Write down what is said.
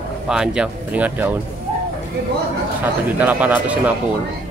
Panjang, telinga daun. 1.850.000.